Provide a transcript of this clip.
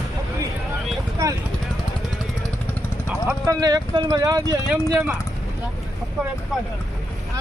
41, 17 ને 41માં જવા દે એમ જેમાં 17 41.